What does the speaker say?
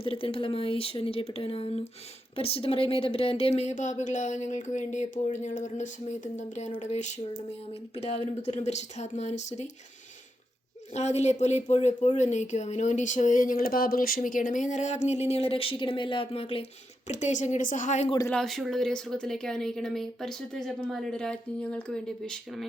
ഉദരത്തിൻ ഫലമായി ഈശോ അനുഗ്രഹിക്കപ്പെട്ടവനാവുന്നു. പരിശുദ്ധ മറിയമേ തമ്പുരാന്റെ അമ്മേ, പാപികളായ ഞങ്ങൾക്ക് വേണ്ടി എപ്പോഴും ഞങ്ങളുടെ മരണസമയത്തും തമ്പുരാനോട് അപേക്ഷിച്ചുകൊള്ളണമേ. ആമേൻ. പിതാവിനും പുത്രനും പരിശുദ്ധാത്മാവിനും സ്തുതി. ആദിയിലെ പോലെ ഇപ്പോഴും എപ്പോഴും എന്നേക്കും ആമേൻ. ഓ ഈശോയെ, ഞങ്ങളുടെ പാപങ്ങൾ ക്ഷമിക്കണമേ, നരകാഗ്നിയിൽ ഞങ്ങളെ രക്ഷിക്കണമേ. എല്ലാ ആത്മാക്കളെ, പ്രത്യേകിച്ച് അങ്ങയുടെ സഹായം കൂടുതൽ ആവശ്യമുള്ളവരെ സ്വർഗ്ഗത്തിലേക്ക് ആനയിക്കണമേ. പരിശുദ്ധ ജപമാലയുടെ രാജ്ഞി, ഞങ്ങൾക്ക് വേണ്ടി അപേക്ഷിക്കണമേ.